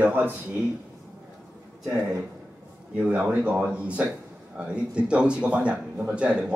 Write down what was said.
就開始即係要有呢個意識，啊！亦都好似嗰班人員咁啊，即係你唔。